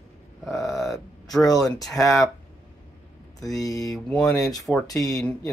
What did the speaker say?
Drill and tap the 1-inch 14, you